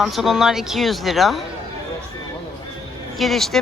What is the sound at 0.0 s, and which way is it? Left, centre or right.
Speech, centre.